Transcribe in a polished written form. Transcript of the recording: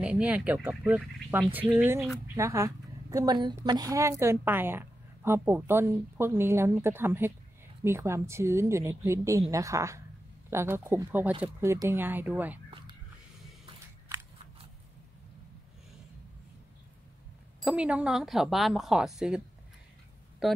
เนี่ยเกี่ยวกับเพื่อความชื้นนะคะ คือมันแห้งเกินไปอ่ะ พอปลูกต้นพวกนี้แล้วมันก็ทำให้ มีความชื้นอยู่ในพื้นดินนะคะ แล้วก็คุมพวกวัชพืชได้ง่ายด้วย ก็มีน้องๆแถวบ้านมาขอซื้อ ต้น